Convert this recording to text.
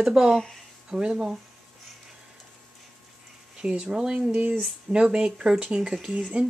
The bowl. Over the bowl. She's rolling these NoBake protein cookies in